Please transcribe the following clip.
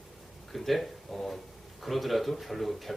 근데 그러더라도 별로.